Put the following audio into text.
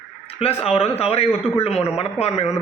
Plus அவர் வந்து தவறை ஒத்துக்கொள்ளும் ஒரு மனப்பான்மை வந்து.